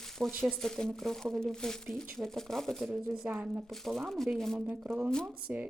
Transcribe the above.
Почистити мікрохвильову піч, ви так робите, розрізаємо напополам, гріємо в мікроволновці.